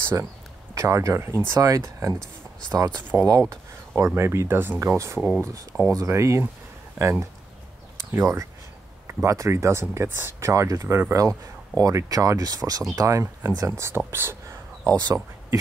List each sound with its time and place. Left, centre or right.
0.7 s speech: right
3.3 s speech: right
3.9 s speech: right
4.9 s speech: right
10.5 s speech: right
11.1 s speech: right
14.9 s speech: right